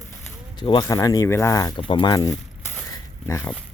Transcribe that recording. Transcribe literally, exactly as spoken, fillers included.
ถือว่าขณะนี้เวลาก็ประมาณ นะครับ